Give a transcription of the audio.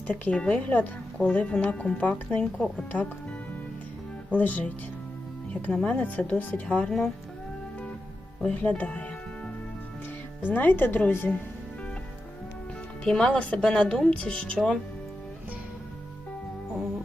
Такий вигляд, коли вона компактненько отак лежить. Як на мене, це досить гарно виглядає. Знаєте, друзі, піймала себе на думці, що